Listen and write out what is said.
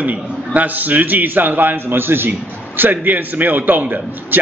你，那实际上发生什么事情？正电是没有动的。